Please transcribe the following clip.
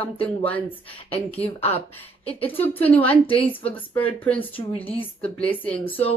Something once and give up. It took 21 days for the Spirit Prince to release the blessing. So